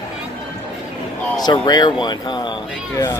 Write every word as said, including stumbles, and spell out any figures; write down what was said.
It's a rare one, huh? Yeah.